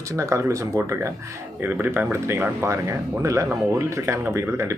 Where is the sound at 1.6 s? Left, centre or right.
Right.